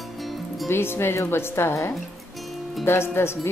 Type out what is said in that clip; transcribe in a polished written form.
बीच में जो बचता है 10 10।